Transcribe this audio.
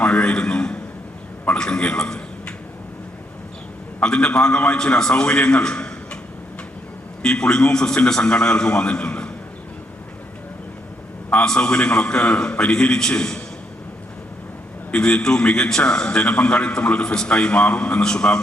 മഴയായിരുന്നു വടക്കൻ കേരളത്തിൽ. അതിന്റെ ഭാഗമായി ചില അസൗകര്യങ്ങൾ ഈ പുളിങ്ങോം ഫെസ്റ്റിന്റെ സംഘാടകർക്ക് വന്നിട്ടുണ്ട്. ആ അസൗകര്യങ്ങളൊക്കെ പരിഹരിച്ച് ഇത് ഏറ്റവും മികച്ച ജനപങ്കാളിത്തമുള്ളൊരു ഫെസ്റ്റായി മാറും എന്ന.